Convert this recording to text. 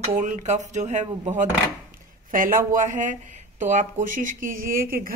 Cold कफ जो है वो बहुत फैला हुआ है, तो आप कोशिश कीजिए कि घर।